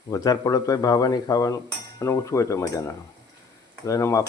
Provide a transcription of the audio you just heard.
વધારે પડે તોય ભાવે નહીં ખાવાનું અને ઓછું હોય તો મજા ના આવે. એટલે એનો માપ.